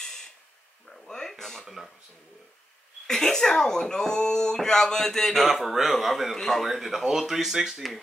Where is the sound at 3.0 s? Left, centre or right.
Centre.